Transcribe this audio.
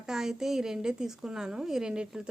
అయితే ఈ రెండే తీసుకున్నాను. ఈ రెండిట్లతో.